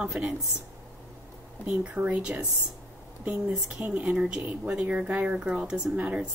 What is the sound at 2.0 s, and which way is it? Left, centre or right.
Speech, right.